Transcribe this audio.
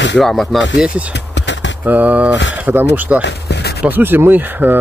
грамотно ответить, потому что, по сути, мы